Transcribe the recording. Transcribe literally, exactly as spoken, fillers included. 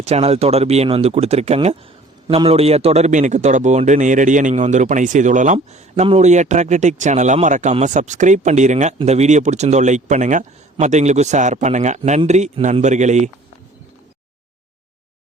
Channel தொடர்பு எண் வந்து கொடுத்துருக்காங்க. நம்மளுடைய தொடர்பு எண்ணுக்கு தொடர்பு கொண்டு நேரடியாக நீங்கள் வந்து விற்பனை செய்து கொள்ளலாம். நம்மளுடைய டிராக்டர்டெக் சேனலை மறக்காமல் சப்ஸ்கிரைப் பண்ணிடுங்க. இந்த வீடியோ பிடிச்சிருந்தோ லைக் பண்ணுங்கள், மற்றவங்களுக்கும் ஷேர் பண்ணுங்கள். நன்றி நண்பர்களே.